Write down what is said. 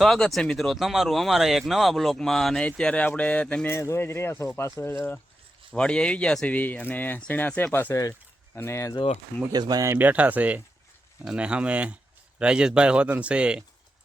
સ્વાગત છે મિત્રો તમારું અમારા એક નવા બ્લોકમાં. અને અત્યારે આપણે તમે જોઈ જ રહ્યા છો, પાછળ વાડી આવી ગયા છે અને સીણ્યા છે પાછળ. અને જો મુકેશભાઈ અહીં બેઠા છે અને સામે રાજેશભાઈ હોતન છે.